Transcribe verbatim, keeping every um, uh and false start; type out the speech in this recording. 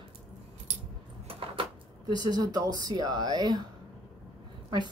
This is a Dulcei. My